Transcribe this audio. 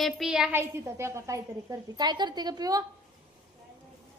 पिया आहे तिथं, त्या का काहीतरी करते. काय करते ग पिवा?